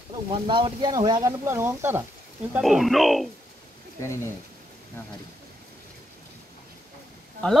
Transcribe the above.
අර උමන්දාවට කියන හොයාගන්න පුළුවන් ඕන තරම්. Oh no! දැනේ නෑ. ආ හරි. අල.